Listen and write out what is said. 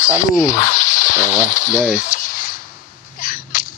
Aduh, tewas guys.